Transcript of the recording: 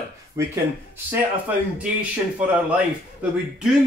We can set a foundation for our life, but we do